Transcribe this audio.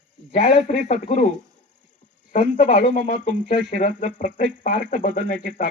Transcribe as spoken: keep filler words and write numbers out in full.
ज्यावेळेस श्री सद्गुरू संत बाळूमामा तुमच्या शरीरातलं प्रत्येक पार्ट बदलण्याची ताकद.